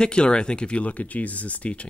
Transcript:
Particular, I think, if you look at Jesus' teaching.